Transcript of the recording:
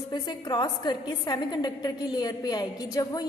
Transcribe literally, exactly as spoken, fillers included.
पे से क्रॉस करके सेमीकंडक्टर की लेयर पे आएगी। जब वो।